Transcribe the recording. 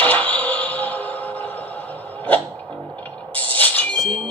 Xin.